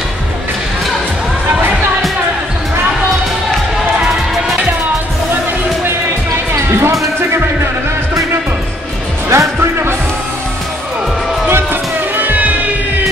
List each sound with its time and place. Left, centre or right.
6.7 s music: right
9.3 s music: right
12.2 s music: right